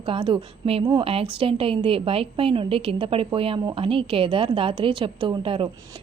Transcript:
కాదు, మేము యాక్సిడెంట్ అయింది, బైక్ పై నుండి కింద పడిపోయాము అని కేదార్, దాత్రి చెప్తూ ఉంటారు.